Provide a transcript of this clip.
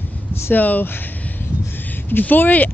So before